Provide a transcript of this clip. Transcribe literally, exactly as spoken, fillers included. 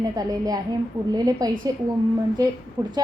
आलेले आहे. उरलेले पैसे म्हणजे पुढच्या.